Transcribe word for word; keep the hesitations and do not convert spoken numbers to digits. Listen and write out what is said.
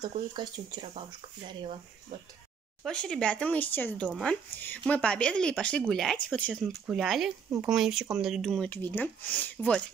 Такой вот костюм вчера бабушка подарила. Вот. В общем, ребята, мы сейчас дома. Мы пообедали и пошли гулять. Вот сейчас мы погуляли. По моим щекам, думаю, это видно. Вот.